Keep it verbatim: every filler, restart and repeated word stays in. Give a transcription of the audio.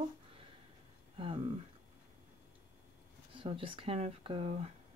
Um, so just kind of go.